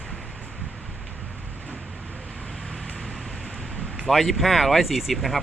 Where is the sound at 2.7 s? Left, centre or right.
Centre.